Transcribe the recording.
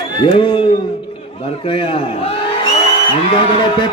ಯೋ ಬರ್ಕಯ್ಯ, ಮುಂದಾಗಡೆ.